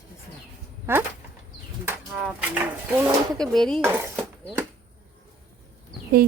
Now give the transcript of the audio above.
হ্যাঁ, উনুন থেকে বেরিয়ে গেছে। এই।